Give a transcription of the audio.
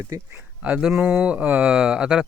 ಅದನ್ನು ಅದರ.